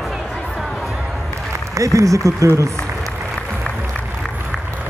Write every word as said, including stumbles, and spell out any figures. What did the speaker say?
Hepinizi kutluyoruz.